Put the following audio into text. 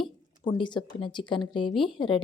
ಪುಂಡಿ ಸೊಪ್ಪಿನ chicken gravy ready.